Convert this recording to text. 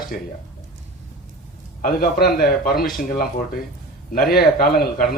Area. அதுக்கப்புறம் அந்த பர்மிஷன்கள்லாம் போட்டு நிறைய காலங்கள் கடந்து.